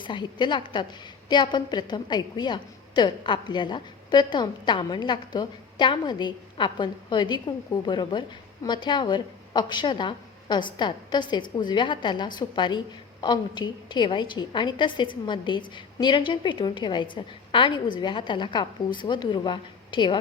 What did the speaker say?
साहित्य लागतात ते आपण प्रथम ऐकूया. तर आपल्याला प्रथम तामण लागतं, त्यामध्ये आपण हळदी कुंकू बरोबर मथ्यावर अक्षदा असतात, तसेच उजव्या हाताला सुपारी अंगठी ठेवायची आणि तसेच मध्येच निरंजन पेटवून ठेवायचं आणि उजव्या हाताला कापूस व दुर्वा ठेवावी.